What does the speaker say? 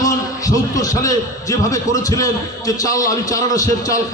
70 সালে যেভাবে করেছিলেন যে চাল, আমি 4 আনা সের চাল।